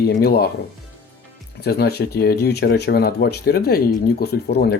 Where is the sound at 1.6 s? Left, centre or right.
Left.